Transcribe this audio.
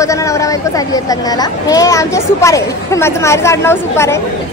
जण नवरा बायको झाली आहेत लग्नाला. हे आमचे सुपारे, माझं माहेरचं आडनाव सुपारे.